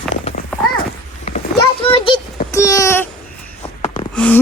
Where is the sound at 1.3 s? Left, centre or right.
Centre.